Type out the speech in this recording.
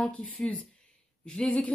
Qui fusent. Je les écris.